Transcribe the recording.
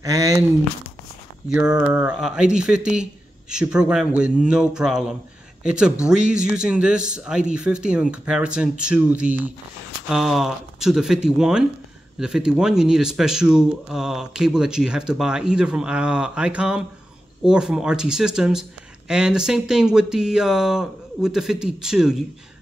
And your ID50 should program with no problem. It's a breeze using this ID50 in comparison to the 51. The 51, you need a special cable that you have to buy either from ICOM or from RT Systems. And the same thing with the 52.